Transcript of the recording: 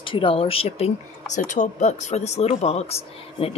$2 shipping. So 12 bucks for this little box, and it